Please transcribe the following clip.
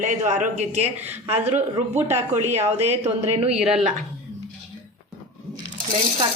ಒಳ್ಳೆಯದು ಆರೋಗ್ಯಕ್ಕೆ. ಆದರೂ ರುಬ್ಬಿಟ್ಟು ಹಾಕೊಳ್ಳಿ, ಯಾವುದೇ ತೊಂದರೆನೂ ಇರಲ್ಲ. ಮೆಣಸು.